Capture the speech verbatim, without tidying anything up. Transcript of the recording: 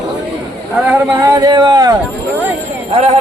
Hara Hara Mahadeva, Hara Hara.